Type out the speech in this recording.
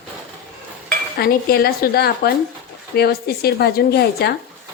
आणि त्यालासुद्धा आपण व्यवस्थितशीर भाजून घ्यायचा.